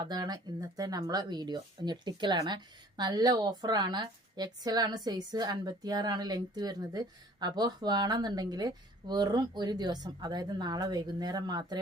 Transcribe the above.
അതാണ് ഇന്നത്തെ നമ്മളെ വീഡിയോ. ഞെട്ടിക്കലാണ്, നല്ല ഓഫറാണ്. എക്സലാണ് സൈസ്, 56 ലെങ്ത് വരുന്നത്. അപ്പോൾ വേണമെന്നുണ്ടെങ്കിൽ വെറും ഒരു ദിവസം, അതായത് നാളെ വൈകുന്നേരം മാത്രമേ.